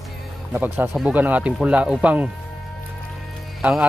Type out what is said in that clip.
Na pagsasabugan ng ating punla upang ang